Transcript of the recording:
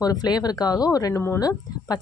ஒரு ஃப்ளேவருக்காக ஒரு 2-3 பச்சை.